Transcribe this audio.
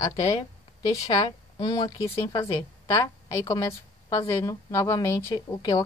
Até deixar um aqui sem fazer, tá? Aí começo fazendo novamente o que eu